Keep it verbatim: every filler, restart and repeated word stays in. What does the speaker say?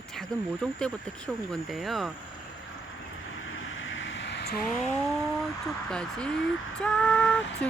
작은 모종 때부터 키운 건데요. 저쪽까지 쫙.